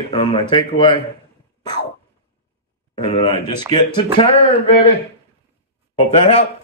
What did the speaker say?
On my takeaway. And then I just get to turn, baby. Hope that helped.